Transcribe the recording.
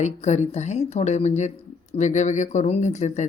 करीत आहे. थोडे म्हणजे वेगळे वेगळे करून घेतले.